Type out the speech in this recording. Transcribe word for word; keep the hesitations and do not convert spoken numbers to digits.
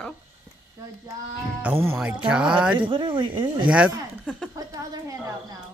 Good job. Oh my God. It literally is. Yep. Put the other hand out now.